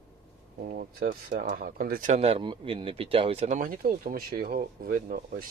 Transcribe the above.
О, це все. Ага, кондиціонер, він не підтягується на магнітолу, тому що його видно ось.